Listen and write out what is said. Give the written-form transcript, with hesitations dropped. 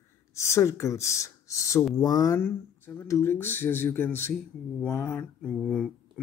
circles. So 1, 7 bricks, as you can see, 1.